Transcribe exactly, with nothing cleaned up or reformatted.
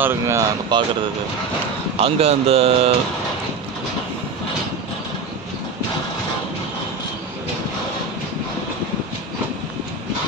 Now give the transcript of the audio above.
இருக்குங்க அங்கே பார்க்குறதுக்கு. அங்கே அந்த.